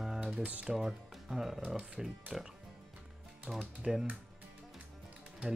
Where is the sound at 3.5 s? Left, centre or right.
Centre.